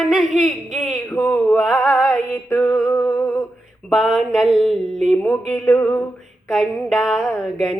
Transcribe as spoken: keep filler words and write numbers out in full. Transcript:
ಹಿಗ್ಗಿ ಹೂವಾಯಿತು, ಬಾನಲ್ಲಿ ಮುಗಿಲು ಕಂಡಾಗ.